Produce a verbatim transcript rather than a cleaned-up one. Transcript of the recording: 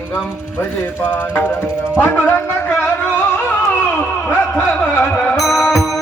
भजे पांडुरंगम. पांडुरंग करू प्रथम.